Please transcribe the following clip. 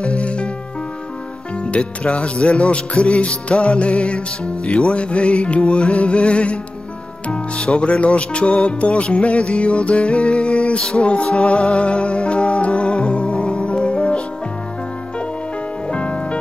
Detrás de los cristales llueve y llueve sobre los chopos medio deshojados.